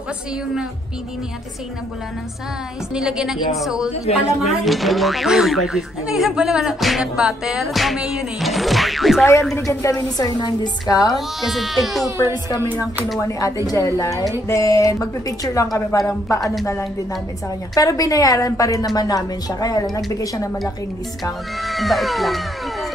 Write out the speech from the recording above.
Kasi yung napili ni Ate Zeinab wala ng size. Nilagyan ng insole. Palaman. Nilagyan ng palaman ng peanut butter. O mayonnaise. So, ayan, binigyan kami ni Sir ng discount. Kasi tig 2 pearls kami lang kinuha ni Ate Jelay. Then, magpipicture lang kami, parang paano na lang din namin sa kanya. Pero binayaran pa rin naman namin siya. Kaya lang, nagbigay siya ng malaking discount. Ang bait lang.